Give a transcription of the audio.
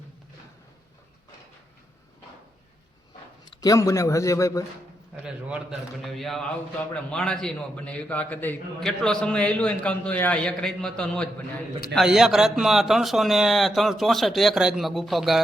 કેમ બનાવ્યું અજયભાઈ ભાઈ? અરે જોરદાર બનાવ્યું. આવું તો આપણે માણસી ન બનાવ્યું. આ કદાચ કેટલો સમય આવેલું હોય ને કામ તો આ એક રાતમાં તો ન જ બને. આ એક રાતમાં 364 એક રાતમાં ગુફા.